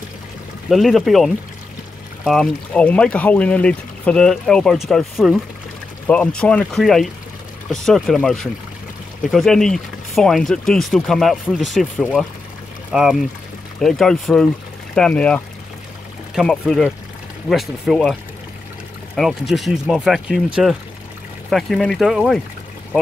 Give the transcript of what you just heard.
The lid will be on. I'll make a hole in the lid for the elbow to go through, but I'm trying to create a circular motion because any fines that do still come out through the sieve filter, they go through down there, come up through the rest of the filter, and I can just use my vacuum to vacuum any dirt away.